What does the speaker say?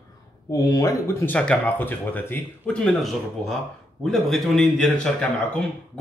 وقلت نشاركها مع خوتي خواتاتي، وأتمنى تجربوها، ولا بغيتوني ندير نشاركها معكم.